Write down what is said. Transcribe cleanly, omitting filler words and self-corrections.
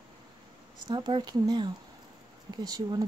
It's not barking now. I guess you want to.